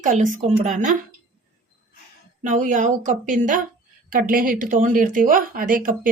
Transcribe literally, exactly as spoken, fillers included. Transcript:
ಕಲಿಸ್ಕೊಂಬಿಡೋಣ. ನಾವು ಯಾವ ಕಪ್ಪಿಂದ ಕಡಲೆ ಹಿಟ್ಟು ತೊಗೊಂಡಿರ್ತೀವೋ ಅದೇ ಕಪ್ಪಿಂದ.